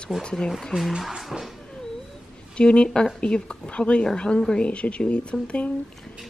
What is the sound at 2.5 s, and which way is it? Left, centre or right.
Speech, left.